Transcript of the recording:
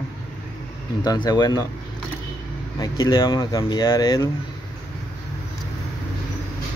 Entonces bueno, aquí le vamos a cambiar el.